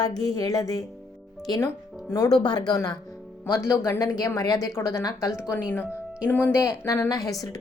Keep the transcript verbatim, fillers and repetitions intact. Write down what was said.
ಹೇಳದೆ. ಏನು ನೋಡು ಭಾರ್ಗವ್ನ, ಮೊದಲು ಗಂಡನಿಗೆ ಮರ್ಯಾದೆ ಕೊಡೋದನ್ನು ಕಲ್ತ್ಕೊ ನೀನು. ಇನ್ನು ಮುಂದೆ ನನ್ನನ್ನು ಹೆಸರಿಟ್.